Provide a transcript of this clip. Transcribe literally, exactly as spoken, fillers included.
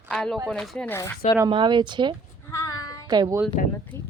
આ લોકોને છે ને શરમ આવે છે, કઈ બોલતા નથી.